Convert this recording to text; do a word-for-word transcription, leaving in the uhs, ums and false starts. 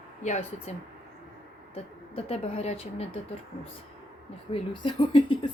Я ось оцим до, до тебе гарячим не доторкнусь. Не хвилюйся.